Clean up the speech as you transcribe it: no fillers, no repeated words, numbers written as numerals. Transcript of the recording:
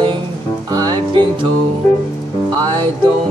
I've been told I don't.